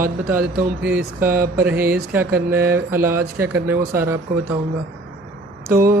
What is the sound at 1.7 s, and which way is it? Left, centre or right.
Speech, right.